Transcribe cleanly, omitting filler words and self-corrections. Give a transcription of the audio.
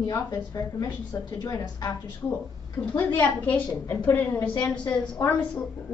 The office for a permission slip to join us after school. Complete the application and put it in Miss Anderson's or Miss.